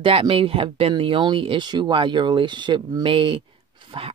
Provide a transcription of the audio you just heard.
That may have been the only issue why your relationship may